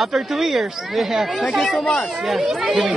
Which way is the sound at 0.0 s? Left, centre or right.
Centre.